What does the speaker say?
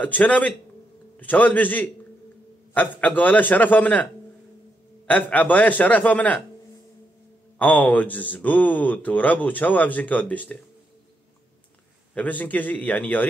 Çi nabît? Tu çawa dibêjî؟ Ev egale şerefa min e. Ev ebaye şerefa min e. Aciz bû, tûre bû, çawa ev jinka dibêjte. Ev jinkê jî yani yarî.